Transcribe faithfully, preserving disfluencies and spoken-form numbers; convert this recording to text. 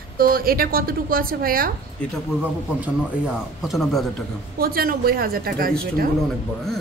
তো এটা কতটুকু আছে ভাইয়া? এটা পড়বে আপু পঞ্চান্ন ইয়া পঁচানব্বই হাজার টাকা। পঁচানব্বই হাজার টাকা আসবে এটা। স্টোনগুলো অনেক বড়, হ্যাঁ।